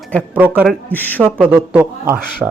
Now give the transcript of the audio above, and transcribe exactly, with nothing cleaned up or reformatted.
এক প্রকারের ঈশ্বর প্রদত্ত আশ্বাস।